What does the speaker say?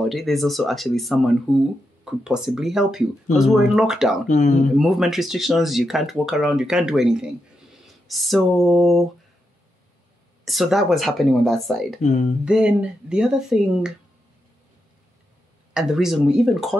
It. There's also actually someone who could possibly help you, because we're in lockdown, movement restrictions, you can't walk around, you can't do anything. So that was happening on that side. Then the other thing, and the reason we even called